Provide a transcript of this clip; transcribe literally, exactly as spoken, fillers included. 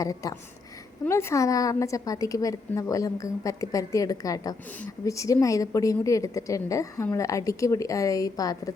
പരത്താം. നമ്മൾ സാധാരണ ചപ്പാത്തിക്ക് പരത്തുന്ന പോലെ നമുക്കങ്ങ് പരത്തി പരത്തി എടുക്കാം കേട്ടോ. അപ്പോൾ ഇച്ചിരി മൈദപ്പൊടിയും കൂടി എടുത്തിട്ടുണ്ട്. നമ്മൾ അടിക്ക് പിടി ഈ പാത്രത്തിൽ.